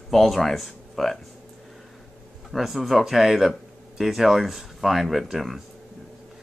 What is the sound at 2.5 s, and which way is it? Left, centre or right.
Speech, centre.